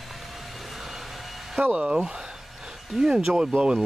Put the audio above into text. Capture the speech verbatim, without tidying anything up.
Hello. Do you enjoy blowing